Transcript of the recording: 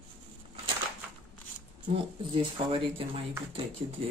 Ну, здесь фавориты мои вот эти две.